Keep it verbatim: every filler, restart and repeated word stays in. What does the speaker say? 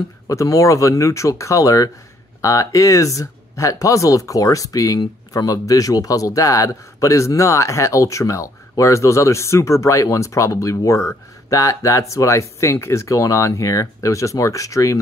With a more of a neutral color, uh, is Het Puzzle, of course, being from a visual puzzle dad, but is not Het Ultramel, whereas those other super bright ones probably were. That, that's what I think is going on here. It was just more extreme.